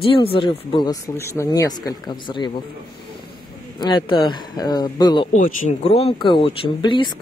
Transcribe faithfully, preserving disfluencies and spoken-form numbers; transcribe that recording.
Один взрыв, было слышно несколько взрывов. Это э, было очень громко, очень близко.